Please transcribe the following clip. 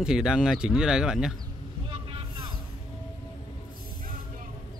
Thì đang chỉnh như đây các bạn nhé.